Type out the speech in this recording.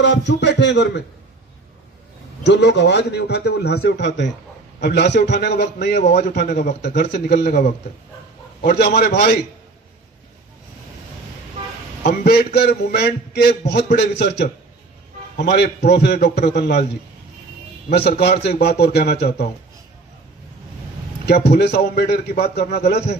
आप चुप बैठे हैं घर में। जो लोग आवाज नहीं उठाते वो लाशें उठाते हैं। अब लाशें उठाने का वक्त नहीं है, अब आवाज उठाने का वक्त है, घर से निकलने का वक्त है। और जो हमारे भाई अंबेडकर मूवमेंट के बहुत बड़े रिसर्चर हमारे प्रोफेसर डॉक्टर रतन लाल जी, मैं सरकार से एक बात और कहना चाहता हूं, क्या फुले साहब अंबेडकर की बात करना गलत है?